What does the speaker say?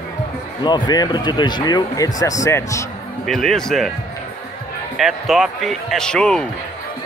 Novembro de 2017. Beleza? É top, é show!